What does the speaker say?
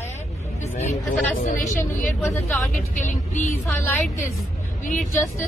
इसकी assassination हुई, it was a target killing. Please highlight this. We need justice.